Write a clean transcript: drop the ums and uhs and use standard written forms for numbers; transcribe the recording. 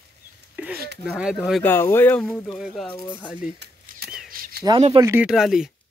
नहाए धोए का वो या मुंह धोए का वो खाली जाना पलटी ट्राली।